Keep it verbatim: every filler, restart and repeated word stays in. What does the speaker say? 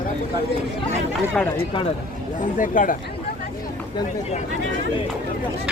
एक काढा, एक काढा, त्यांचं एक काढा, त्यांचं एक काढा.